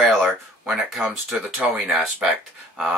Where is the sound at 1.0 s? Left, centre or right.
Centre.